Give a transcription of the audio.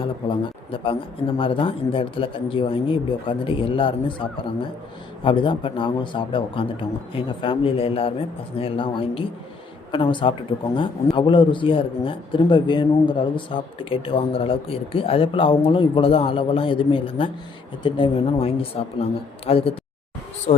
மேலே போகலாங்க. இந்த பாருங்க, இந்த மாதிரி தான் இந்த இடத்துல கஞ்சி வாங்கி இப்படி உட்காந்துட்டு எல்லாருமே சாப்பிட்றாங்க. அப்படி தான் இப்போ நாங்களும் சாப்பிட உட்காந்துட்டோங்க. எங்கள் ஃபேமிலியில் எல்லாருமே பசங்க எல்லாம் வாங்கி இப்போ நம்ம சாப்பிட்டுட்ருக்கோங்க. அவ்வளோ ருசியாக இருக்குங்க. திரும்ப வேணுங்கிற அளவுக்கு சாப்பிட்டு கேட்டு வாங்குற அளவுக்கு இருக்குது. அதே போல் அவங்களும் இவ்வளோ தான் அளவெல்லாம் எதுவுமே இல்லைங்க. எத்தனை டைம் வேணாலும் வாங்கி சாப்பிட்லாங்க. அதுக்கு. ஸோ.